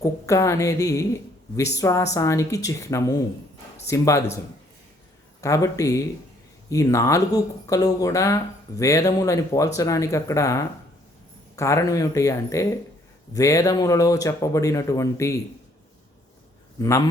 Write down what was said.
కుక్క అనేది విశ్వాసానికి చిహ్నము, సింబాలిజం. కాబట్టి ఈ నాలుగు కుక్కలు కూడా వేదములని పోల్చడానికి అక్కడ కారణం ఏమిటయ్యా అంటే, వేదములలో చెప్పబడినటువంటి.